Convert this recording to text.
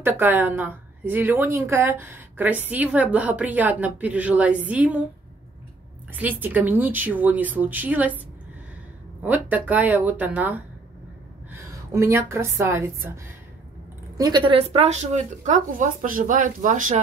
Такая она зелененькая, красивая, благоприятно пережила зиму. С листиками ничего не случилось. Вот такая вот она у меня красавица. Некоторые спрашивают, как у вас поживает ваша